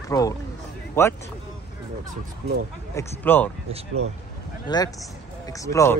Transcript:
Road. What? Let's explore. Explore. Explore. Let's explore.